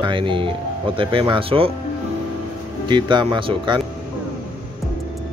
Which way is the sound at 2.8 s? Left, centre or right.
Centre.